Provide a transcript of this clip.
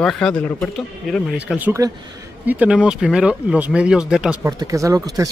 Baja del aeropuerto, miren, Mariscal Sucre, y tenemos primero los medios de transporte, que es algo que ustedes